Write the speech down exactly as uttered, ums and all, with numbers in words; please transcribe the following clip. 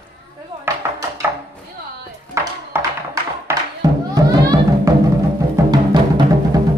Tới gọi.